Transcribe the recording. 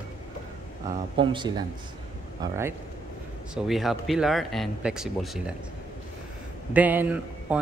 foam sealants. Alright, so we have pillar and flexible sealants. Then on